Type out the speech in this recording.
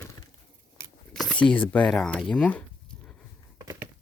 Всі збираємо.